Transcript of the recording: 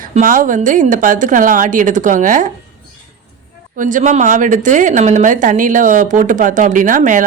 மாவு வந்து இந்த பதத்துக்கு நல்லா ஆட்டி எடுத்துக்கோங்க. கொஞ்சமாக மாவு எடுத்து நம்ம இந்த மாதிரி தண்ணியில் போட்டு பார்த்தோம் அப்படின்னா மேலே.